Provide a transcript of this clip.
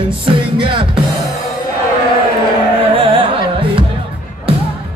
Sing it.